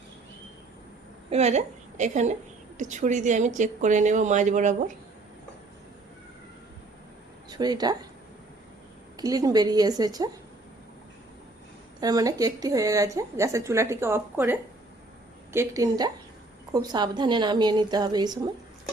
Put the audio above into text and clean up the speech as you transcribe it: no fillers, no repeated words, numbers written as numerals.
এবারে এখানে একটা ছুরি দিয়ে আমি চেক করে নেব মাঝ বরাবর। ছুরিটা ক্লিন বেরিয়ে এসেছে, তার মানে কেকটি হয়ে গেছে। গ্যাসের চুলাটিকে অফ করে কেক টিনটা খুব সাবধানে নামিয়ে নিতে হবে এই সময়।